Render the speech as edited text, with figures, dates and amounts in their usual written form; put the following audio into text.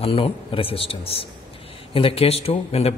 Unknown resistance. In the case 2, when the